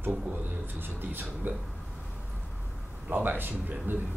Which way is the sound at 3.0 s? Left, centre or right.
Right.